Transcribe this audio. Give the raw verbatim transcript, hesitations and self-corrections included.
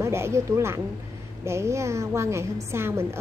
Mới để vô tủ lạnh để qua ngày hôm sau mình.